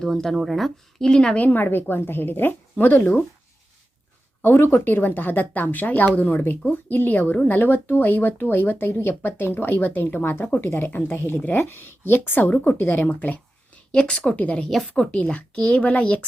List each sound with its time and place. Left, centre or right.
0.0 s speech: centre
1.0 s speech: centre
1.4 s a woman's voice: left
4.4 s a woman's voice: left
13.9 s a woman's voice: centre